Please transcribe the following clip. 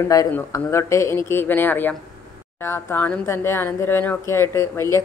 ഉണ്ടായിരുന്നു. അന്ന് തൊട്ടേ എനിക്ക് ഇവനെ അറിയാം. താനും തന്റെ അനന്തരവനുമൊക്കെയായിട്ട് വലിയ.